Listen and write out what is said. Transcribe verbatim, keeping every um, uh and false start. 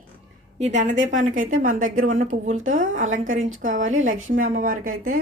ఈ ధనదీపానికైతే మన దగ్గర ఉన్న పువ్వులతో అలంకరించుకోవాలి. లక్ష్మీ అమ్మవారికి అయితే.